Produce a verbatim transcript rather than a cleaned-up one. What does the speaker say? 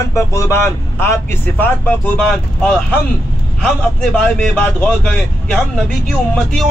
पर कुर्बान, आपकी सिफात पर कुर्बान। और हम हम अपने बारे में ये बात गौर करें कि हम नबी की उम्मती।